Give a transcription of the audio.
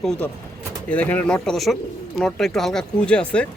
কবুতর। এই দেখেন নটটা দর্শক, নটটা একটু হালকা কুজে আছে।